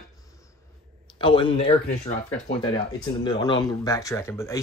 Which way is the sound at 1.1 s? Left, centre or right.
Centre.